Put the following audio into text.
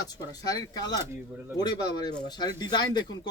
কাজ করা শাড়ির কালার, ওরে বাবা রে বাবা, শাড়ির ডিজাইন দেখুন।